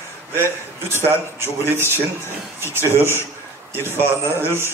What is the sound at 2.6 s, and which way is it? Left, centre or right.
Speech, left.